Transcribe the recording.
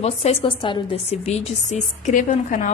Se vocês gostaram desse vídeo, se inscreva no canal.